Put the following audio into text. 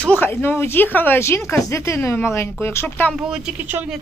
Слухай, ну їхала жінка з дитиною маленькою. Якщо б там були тільки чорні.